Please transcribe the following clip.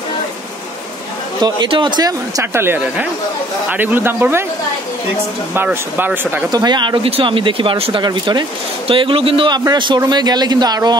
তো এটা হচ্ছে চারটা লেয়ারের, হ্যাঁ। আর এগুলোর দাম পড়বে 1200 টাকা। তো ভাইয়া আরো কিছু আমি দেখি 1200 টাকার ভিতরে। তো এগুলো কিন্তু আপনারা শোরুমে গেলে কিন্তু আরো